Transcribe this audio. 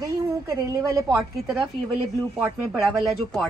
गई हूँ करेले वाले पॉट की तरफ। ये वाले ब्लू पॉट में बड़ा वाला जो पॉट।